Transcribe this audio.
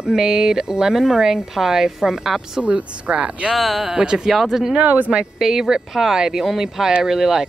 Made lemon meringue pie from absolute scratch. Yeah. Which, if you all didn't know, is my favorite pie, the only pie I really like.